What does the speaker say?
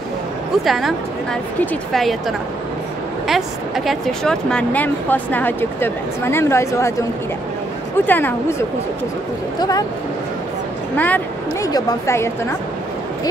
Utána már kicsit feljött a nap. Ezt a kettő sort már nem használhatjuk többet, szóval nem rajzolhatunk ide. Utána húzzuk, húzzuk, húzzuk, húzzuk tovább, már még jobban feljött a nap.